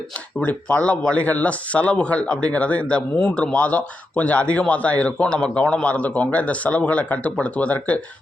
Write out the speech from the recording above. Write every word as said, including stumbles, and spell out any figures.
இப்படி பல வழிகளில் செலவுகள் அப்படிங்கிறது இந்த மூன்று மாதம் கொஞ்சம் அதிகமாக தான் இருக்கும். நம்ம கவனமாக இருந்துக்கோங்க. இந்த செலவுகளை கட்டுப்படுத்துவதற்கு.